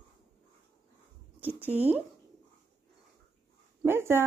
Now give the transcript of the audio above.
Kitty. Mirza.